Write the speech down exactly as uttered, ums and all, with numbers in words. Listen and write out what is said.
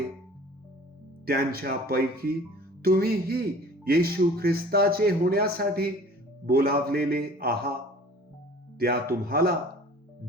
त्यांच्यापैकी तुम्हीही येशू ख्रिस्ताचे होण्यासाठी बोलावलेले आहात. त्या तुम्हाला.